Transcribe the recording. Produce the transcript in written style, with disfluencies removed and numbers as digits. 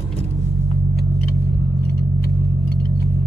(no speech)